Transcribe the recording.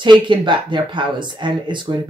Taking back their powers and is going to